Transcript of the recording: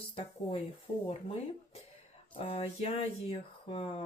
Ось такої форми. Я їх